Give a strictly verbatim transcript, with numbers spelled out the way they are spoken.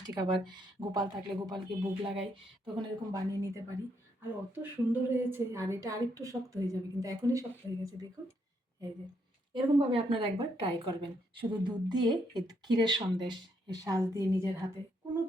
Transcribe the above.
খাবার, গোপাল থাকলে গোপালকে ভোগ লাগাই, তখন এরকম বানিয়ে নিতে পারি। আর অত সুন্দর হয়েছে। আর এটা আরেকটু শক্ত হয়ে যাবে, কিন্তু এখনই শক্ত হয়ে গেছে দেখুন। এই যে এরকমভাবে আপনারা একবার ট্রাই করবেন, শুধু দুধ দিয়ে এই ক্ষীরের সন্দেশ, এর সাজ দিয়ে নিজের হাতে কোনো।